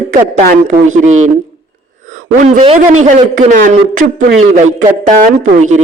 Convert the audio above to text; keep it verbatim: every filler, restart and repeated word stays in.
இருக்கத்தான் போகிறேன். உன் வேதனைகளுக்கு நான் முற்றுப்புள்ளி வைக்கத்தான் போகிறேன்.